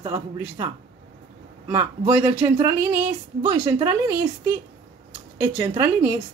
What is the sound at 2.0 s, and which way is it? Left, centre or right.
A woman's voice, centre.